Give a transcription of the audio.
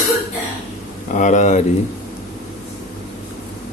আড়াআড়ি।